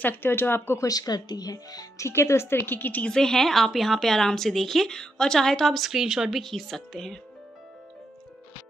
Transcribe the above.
सकते हो जो आपको खुश करती है। ठीक है, तो इस तरीके की चीज़ें हैं, आप यहाँ पे आराम से देखिए और चाहे तो आप स्क्रीनशॉट भी खींच सकते हैं।